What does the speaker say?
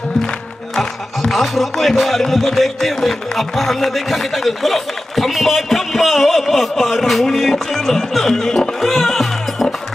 आप रुको एक बार, इनको देखते हैं, आप हमने देखा कितना। बोलो खम्मा खम्मा ओ बाबा रूणीचे रा धणी।